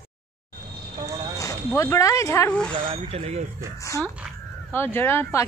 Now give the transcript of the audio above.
बहुत बड़ा है झाड़ वो। जड़ा भी चले गए उसके। हाँ, और जड़ा।